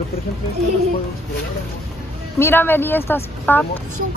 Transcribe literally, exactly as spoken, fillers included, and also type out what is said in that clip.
Por ejemplo, estas las podemos probar. Mira, Meli, estas papas.